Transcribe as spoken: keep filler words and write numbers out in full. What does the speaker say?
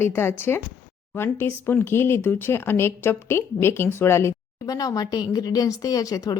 લીધા છે. One teaspoon ઘી લીધું છે અને એક ચપટી બેકિંગ સોડા લીધું. બનાવવા માટે ઇન્ગ્રીડિયન્ટ્સ તૈયાર છે. થોડી.